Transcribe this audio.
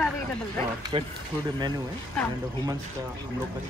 Available, right? Pet food menu है and humans का हम लोग का।